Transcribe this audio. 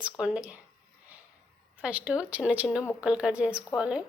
చేసుకోండి. ఫస్ట్ చిన్న చిన్న ముక్కలు కట్ చేసుకోవాలి.